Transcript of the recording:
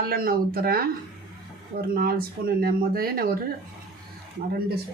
நல்லெண்ணெய் ஊற்றுறேன். ஒரு 4 ஸ்பூன் எண்ணெய். முதல்ல ஒரு 2.